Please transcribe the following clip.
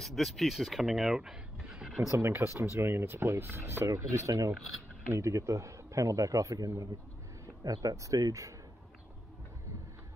This piece is coming out and something custom's going in its place, so at least I know I need to get the panel back off again when I'm at that stage.